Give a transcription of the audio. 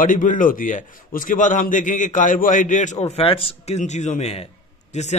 Body build होती है। उसके बाद हम देखेंगे कार्बोहाइड्रेट्स और फैट्स किन चीज़ों में है जिससे।